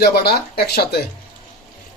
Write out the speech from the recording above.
বাটা একসাথে।